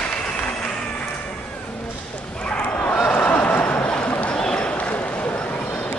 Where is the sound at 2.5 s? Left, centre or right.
Left.